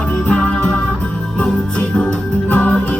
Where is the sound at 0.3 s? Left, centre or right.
Centre.